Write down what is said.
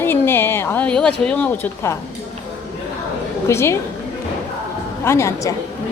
있네. 아, 여기가 조용하고 좋다. 그지? 아니, 앉자.